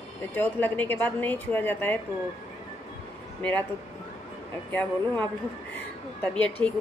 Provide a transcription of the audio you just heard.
तो चौथ लगने के बाद नहीं छुआ जाता है। तो मेरा तो अब क्या बोलूँ आप लोग, तबीयत ठीक।